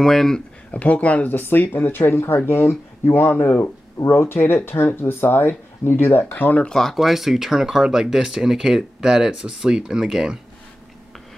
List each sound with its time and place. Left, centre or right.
0.0 s speech: centre
0.7 s speech: left
6.7 s speech: centre
7.0 s speech: centre